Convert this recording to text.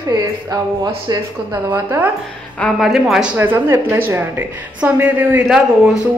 Face wash చేసుకున్న తర్వాత మళ్ళీ మాయిశ్చరైజర్ని అప్లై చేయండి. సో మీరు ఇలా రోజు